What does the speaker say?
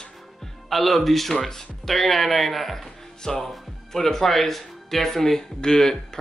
I love these shorts. $39.99. So for the price, definitely good.